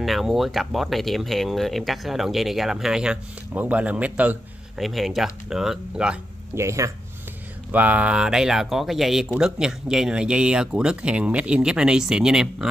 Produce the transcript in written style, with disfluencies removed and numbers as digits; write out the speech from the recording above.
Nào mua cái cặp bot này thì em hàng, em cắt đoạn dây này ra làm hai ha, mỗi bên là 1,4 m, em hàng cho đó rồi vậy ha. Và đây là có cái dây của Đức nha, dây này là dây của Đức, hàng made in Germany xịn nha anh em.